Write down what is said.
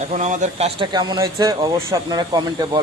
এখন আমাদের কাজটা কেমন হয়েছে অবশ্যই আপনারা কমেন্টে বলবেন।